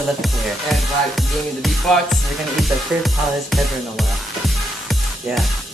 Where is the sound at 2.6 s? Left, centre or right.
Centre.